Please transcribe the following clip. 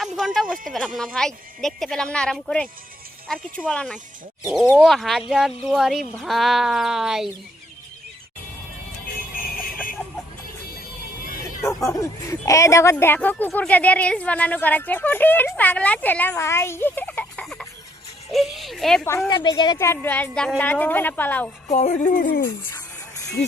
আধ ঘন্টা বসতে পেলাম না ভাই, দেখতে পেলাম না আরাম করে, আর কিছু বলার নাই। ও হাজার দুয়ারি ভাই, এ দেখো দেখো কুকুরকে দিয়ে রিলস বানানো করাচ্ছে, কঠিন পাগলা ছেলে ভাই। এ 5টা বেজে গেছে, আর দাঁড়াতে দেবে না, পালাও। কমেডি।